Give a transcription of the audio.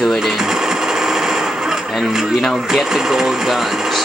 To it and you know, get the gold guns.